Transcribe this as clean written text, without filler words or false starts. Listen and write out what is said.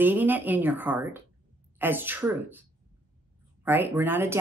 Believing it in your heart as truth, right? We're not a